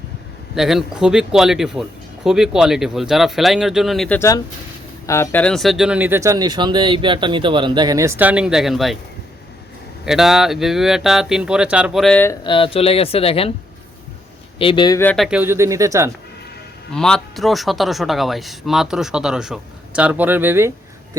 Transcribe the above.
দেখেন খুবই কোয়ালিটিফুল, খুবই কোয়ালিটিফুল। যারা ফ্লাইংয়ের জন্য নিতে চান, প্যারেন্টসের জন্য নিতে চান, নিঃসন্দেহে এই পেয়ারটা নিতে পারেন। দেখেন স্ট্যান্ডিং দেখেন ভাই, এটা বেবি পেয়ারটা 3 পরে 4 পরে চলে গেছে। দেখেন এই বেবি পেয়ারটা কেউ যদি নিতে চান মাত্র 1700 টাকা ভাই, মাত্র 1700। 4 পরের বেবি।